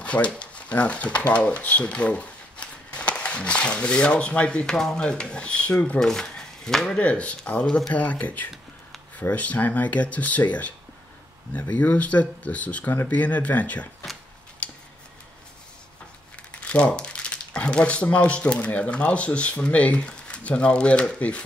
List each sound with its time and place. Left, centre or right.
0.0 s speech: centre
7.9 s speech: centre
11.7 s speech: centre
16.5 s speech: centre